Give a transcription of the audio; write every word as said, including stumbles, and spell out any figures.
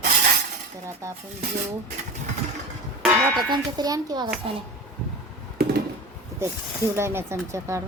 तर आता आपण जेवू. मोठा चमचा तरी आणखी वागा सोन्या, तिथे ठेवलाय मी चमचा काढून.